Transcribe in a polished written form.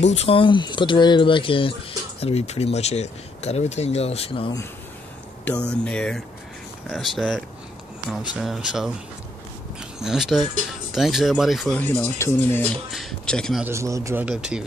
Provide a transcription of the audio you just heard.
Boots on, put the radiator back in. That'll be pretty much it. Got everything else, you know, done there. That's that. You know what I'm saying? So, that's that. Thanks everybody for, you know, tuning in, checking out this little Drugged Up TV.